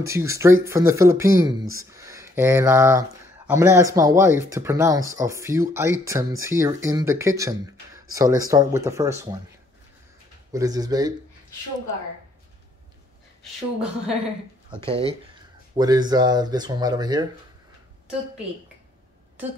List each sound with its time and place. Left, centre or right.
0.0 s speech: centre
10.5 s speech: centre
13.4 s speech: centre
14.9 s speech: right